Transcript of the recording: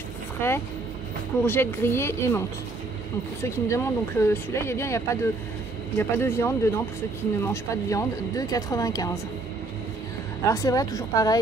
Frais, courgettes grillées et menthe. Donc pour ceux qui me demandent, donc celui-là il est bien, il n'y a pas de viande dedans pour ceux qui ne mangent pas de viande, 2,95 €. Alors c'est vrai, toujours pareil.